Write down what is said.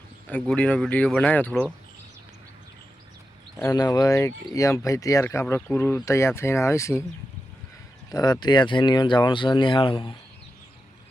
ગુડીનો video બનાવ્યો થોડો. અને હવે અહીંયા ભાઈ તૈયાર, આપણે કુરુ તૈયાર થઈને આવે છે, તો તૈયાર થઈને જવાનું છે નિહાળમાં.